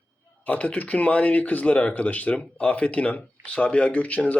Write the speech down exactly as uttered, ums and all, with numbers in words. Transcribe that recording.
Atatürk'ün manevi kızları arkadaşlarım. Afet İnan, Sabiha Gökçen'i.